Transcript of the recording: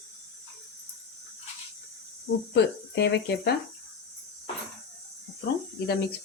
உப்பு தேவைக்கேற்ப. அப்புறம் இதை மிக்ஸ்.